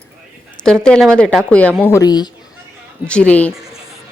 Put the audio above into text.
तर तेलामध्ये टाकूया मोहरी, जिरे.